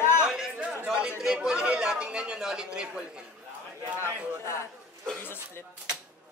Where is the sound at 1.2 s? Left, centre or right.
Centre.